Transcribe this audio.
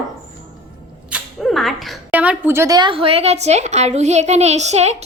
মাঠ। আমার পুজো দেওয়া হয়ে গেছে, আর রুহি এখানে এসে।